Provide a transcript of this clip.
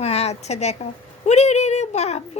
আচ্ছা দেখাও। উরে উরে উরে বাপ।